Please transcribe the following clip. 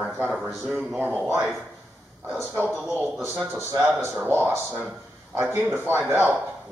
And kind of resume normal life, I just felt the sense of sadness or loss. And I came to find out